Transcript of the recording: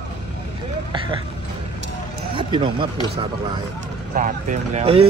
พี่น้องมาปูสาดบักหลาย สาดเต็มแล้ว เต็